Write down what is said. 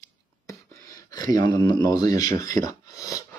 黑羊的脑子也是黑的。